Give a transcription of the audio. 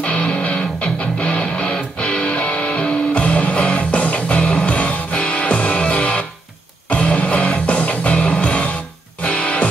(no speech)